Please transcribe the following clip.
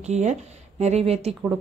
நிறைவேற்றி.